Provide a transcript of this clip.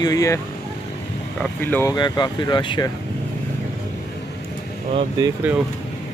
हुई है, काफ़ी लोग हैं, काफ़ी रश है, आप देख रहे हो।